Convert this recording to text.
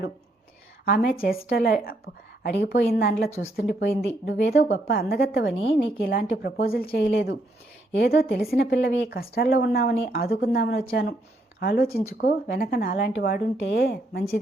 ఆమె చేష్టలు అడిగిపోయిందానిలా చూస్తుండిపోయింది. నువ్వేదో గొప్ప అందగత్తవని నీకు ఇలాంటి ప్రపోజల్ చేయలేదు. ఏదో తెలిసిన పిల్లవి, కష్టాల్లో ఉన్నావని ఆదుకుందామని వచ్చాను. ఆలోచించుకో, వెనక నాలాంటి వాడుంటే మంచిది.